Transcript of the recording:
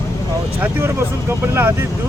छातीवर बसून कंपनीला आदेश देऊन.